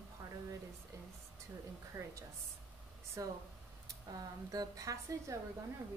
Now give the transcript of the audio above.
Part of it is to encourage us. So the passage that we're going to